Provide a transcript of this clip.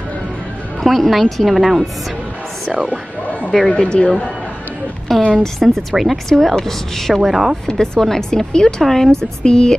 0.19 of an ounce. So, very good deal. And since it's right next to it, I'll just show it off. This one I've seen a few times. It's the